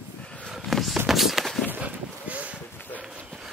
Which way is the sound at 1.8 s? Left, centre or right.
Right.